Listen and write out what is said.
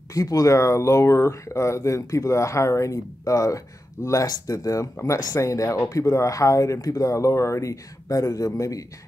people that are lower than people that are higher any less than them. I'm not saying that. Or people that are higher than people that are lower are any better than them. Maybe.